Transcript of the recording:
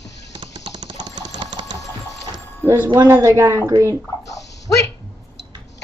There's one other guy on green. Wait.